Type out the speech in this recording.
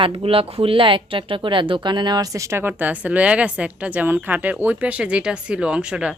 খাটগুলা খুললা একটা একটা করে দোকানে নেওয়ার চেষ্টা করতে আছে, লইয়া গেছে একটা, যেমন খাটের ওই পাশে যেটা ছিল অংশটা।